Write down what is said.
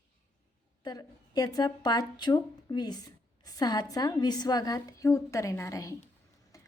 तर याचा 5 चोक 20, 6चा 20वा घात हे उत्तर येणार आहे.